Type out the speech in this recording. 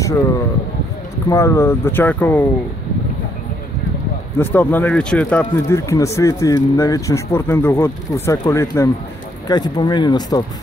Kmalu dočakal nastop na največji etapni dirki na svetu in največjem športnem dogodku vsakoletnem. Kaj ti pomeni nastop?